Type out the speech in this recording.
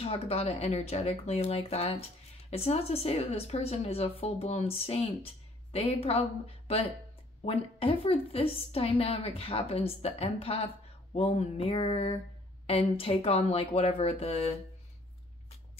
Talk about it energetically like that. It's not to say that this person is a full-blown saint. But whenever this dynamic happens, the empath will mirror and take on like whatever the